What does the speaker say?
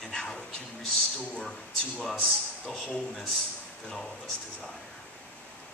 And how it can restore to us the wholeness that all of us desire.